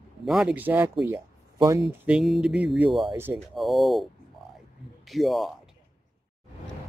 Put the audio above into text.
Not exactly a fun thing to be realizing. Oh my God.